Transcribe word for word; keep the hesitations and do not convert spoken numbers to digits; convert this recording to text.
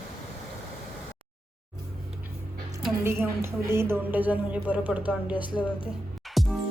अंडी घेऊन ठेवली दोन डझन, म्हणजे बरं पडतं अंडी असल्यावरती.